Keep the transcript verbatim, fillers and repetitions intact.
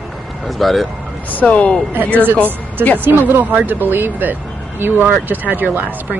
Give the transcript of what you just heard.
That's about it. So Uh, does it, does yeah. it seem a little hard to believe that you are just had your last spring